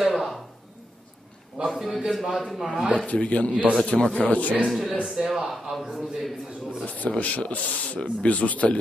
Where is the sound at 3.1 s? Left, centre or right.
Left.